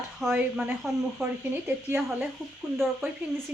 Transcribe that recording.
হয় মানে সন্মুখৰখিনি, তেতিয়াহ'লে খুব সুন্দৰকৈ ফিনিচিং।